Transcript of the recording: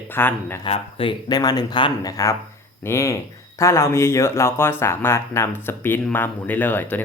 7,000นะครับเฮ้ยได้มา 1,000นะครับนี่ถ้าเรามีเยอะเราก็สามารถนำ spin มาหมุนได้เลยตัวนี้